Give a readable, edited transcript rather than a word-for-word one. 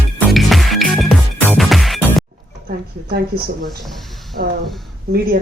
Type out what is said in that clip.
Thank you, thank you so much. Media.